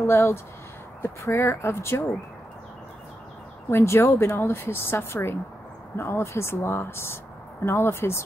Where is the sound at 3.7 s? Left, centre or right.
Left.